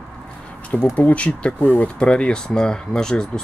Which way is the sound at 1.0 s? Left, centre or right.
Left.